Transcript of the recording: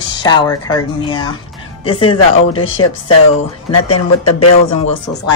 Shower curtain, yeah. This is an older ship, so nothing with the bells and whistles.